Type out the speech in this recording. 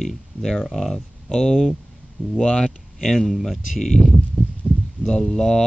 thereof. Oh, what enmity! The law.